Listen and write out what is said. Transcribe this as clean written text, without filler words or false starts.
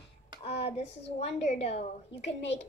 This is Wonderdough. You can make